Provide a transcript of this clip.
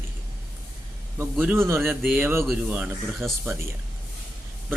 അപ്പോൾ ഗുരു എന്ന് പറഞ്ഞാൽ ദേവഗുരുവാണ്, ബൃഹസ്പതിയാണ്.